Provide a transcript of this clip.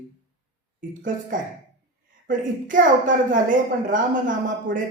इतकंच काय, पण इतके अवतार झाले, पण रामनामापुढे.